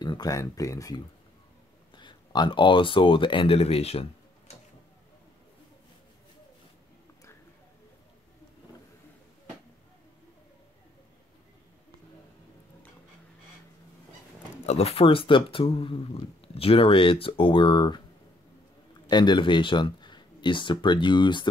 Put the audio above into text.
Inclined plane view, and also the end elevation. The first step to generate our end elevation is to produce the